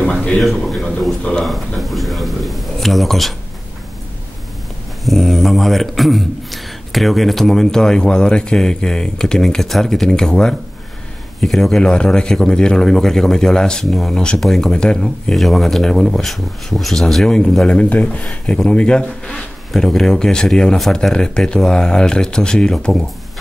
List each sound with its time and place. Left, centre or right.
0.0 s a sound: centre
0.4 s speech: centre
5.0 s a man's voice: centre
14.4 s speech: centre
14.7 s a man's voice: centre
15.3 s speech: centre
17.7 s a man's voice: centre